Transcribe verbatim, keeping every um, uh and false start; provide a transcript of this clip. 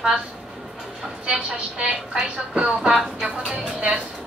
ます。全車して快速おが横手行きです。